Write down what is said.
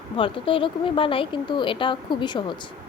ভর্তা তো এরকমই বানাই, কিন্তু এটা খুবই সহজ।